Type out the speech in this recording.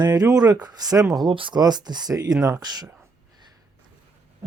Не Рюрик, все могло б скластися інакше.